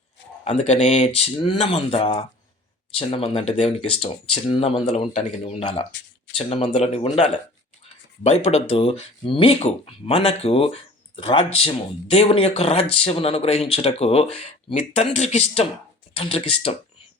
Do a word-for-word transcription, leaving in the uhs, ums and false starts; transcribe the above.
అందుకనే చిన్న మంద, చిన్న మంద అంటే దేవునికి ఇష్టం. చిన్న మందలో ఉండటానికి నువ్వు ఉండాలా, చిన్న మందలో నువ్వు ఉండాలి. భయపడొద్దు. మీకు మనకు రాజ్యము, దేవుని యొక్క రాజ్యమును అనుగ్రహించుటకు మీ తండ్రికి ఇష్టం, తండ్రికి ఇష్టం.